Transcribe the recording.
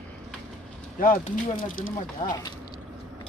யா, திண்டு வரலாம், தின்ன மாட்டியா?